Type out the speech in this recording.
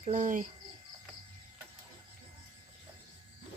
เลย